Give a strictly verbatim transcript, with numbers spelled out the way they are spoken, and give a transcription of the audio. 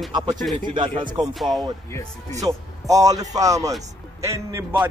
Opportunity that has come forward. Yes, it is. So all the farmers, anybody.